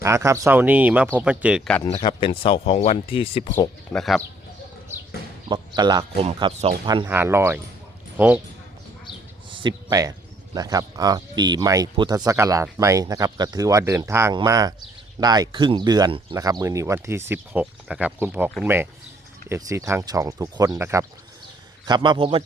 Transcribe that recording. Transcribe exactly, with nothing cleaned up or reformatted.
อาครับเช้านี้มาพบมาเจอกันนะครับ เป็นเช้าของวันที่ สิบหก นะครับ มกราคมครับ สองพันห้าร้อยหกสิบแปด นะครับอ่าปีใหม่พุทธศักราชใหม่นะครับก็ถือว่าเดินทางมาได้ครึ่งเดือนนะครับ มื้อนี้วันที่ สิบหก นะครับ คุณพ่อคุณแม่ FC ทางช่องทุกคนนะครับ ครับมาพบมา